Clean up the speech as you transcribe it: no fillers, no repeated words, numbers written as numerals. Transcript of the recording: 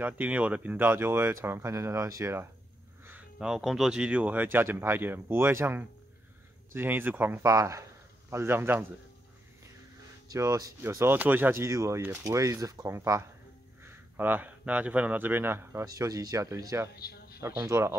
要订阅我的频道，就会常常看见那些啦。然后工作记录我会加减拍一点，不会像之前一直狂发，大致上这样子。就有时候做一下记录而已，不会一直狂发。好了，那就分享到这边了，要休息一下，等一下要工作了。